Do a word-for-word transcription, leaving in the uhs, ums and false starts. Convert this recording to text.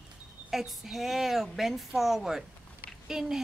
Exhale, bend forward. Inhale.